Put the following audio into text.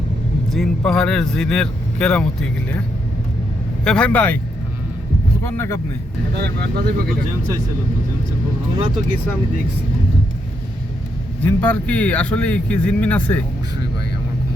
জিন পাহাড়ের জিনের কেরামতি গেলে। এ ভাই ভাই, কিছু কর না আপনি? জেমস আইছিল তো, জেমসের তোমরা তো গেছো, আমি দেখছি। জিন পাহাড় কি আসলে কি জিনমিন আছে? অবশ্যই ভাই, আমার।